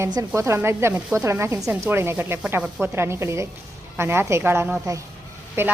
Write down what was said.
એને છે ને કોથળામાં નાખી દે, કોથળામાં નાખીને છે ને ચોળી નાખે એટલે ફટાફટ ફોતરા નીકળી જાય અને હાથે કાળા ન થાય. પેલા.